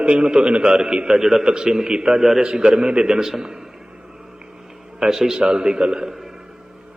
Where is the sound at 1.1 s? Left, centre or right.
Centre.